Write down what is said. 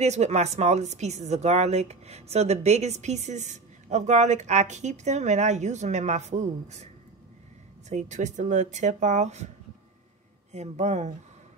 This with my smallest pieces of garlic. So the biggest pieces of garlic, I keep them and I use them in my foods. So you twist the little tip off and boom.